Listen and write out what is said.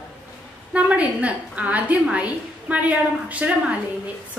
നമ്മൾ ഇന്ന് ആദ്യമായി മലയാളം അക്ഷരമാലയിലെ